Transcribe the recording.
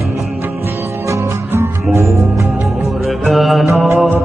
মোৰ গানত।